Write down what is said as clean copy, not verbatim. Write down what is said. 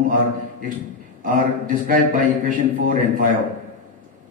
Are described by equation 4 and 5.